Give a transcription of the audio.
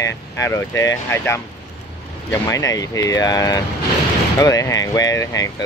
ARC 200. Dòng máy này thì nó có thể hàng que hàng từ.